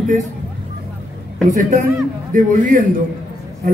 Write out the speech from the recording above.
Nos están devolviendo.